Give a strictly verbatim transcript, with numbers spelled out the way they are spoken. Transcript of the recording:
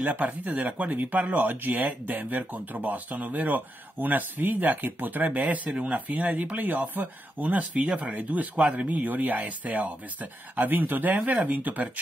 La partita della quale vi parlo oggi è Denver contro Boston, ovvero una sfida che potrebbe essere una finale di playoff, una sfida fra le due squadre migliori a est e a ovest. Ha vinto Denver, ha vinto per